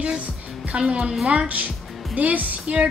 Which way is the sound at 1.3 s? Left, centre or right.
Right.